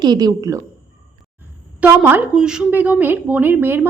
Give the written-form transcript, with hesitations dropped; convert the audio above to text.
কেঁদে উঠল। তমাল কুলসুম বেগমের বোনের মেয়ের।